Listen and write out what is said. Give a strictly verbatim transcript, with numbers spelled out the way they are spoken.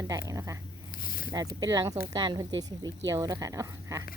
ได้เนาะค่ะ อาจจะเป็นหลังสงกรานต์เพิ่นจะสิไปเกี่ยวเนาะค่ะเนาะค่ะ